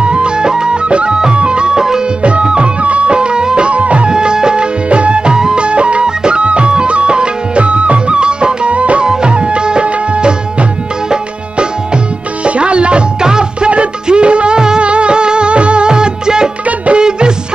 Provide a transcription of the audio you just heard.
شالا کافر تھیواں جے کدی۔